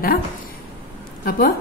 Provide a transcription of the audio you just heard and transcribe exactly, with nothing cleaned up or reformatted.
അപ്പോൾ.